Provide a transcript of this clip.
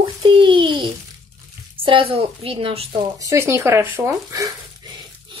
Ух ты! Сразу видно, что все с ней хорошо.